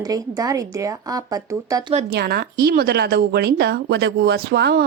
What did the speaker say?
ಅಂದರೆ ದಾರಿದ್ರ್ಯ, ಆಪತ್ತು, ತತ್ವಜ್ಞಾನ ಈ ಮೊದಲಾದವುಗಳಿಂದ ಒದಗುವ.